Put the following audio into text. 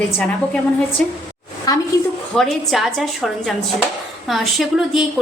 জানাবো কেমন হয়েছে। আমি কিন্তু ঘরে যা যা সরঞ্জাম ছিল সেগুলো দিয়েই।